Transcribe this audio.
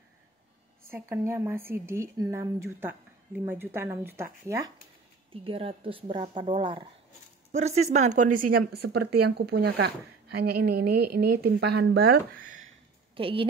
Secondnya masih di 6 juta, 5 juta, 6 juta ya. 300 berapa dolar. Persis banget kondisinya seperti yang kupunya, Kak. Hanya ini timpahan bal kayak gini.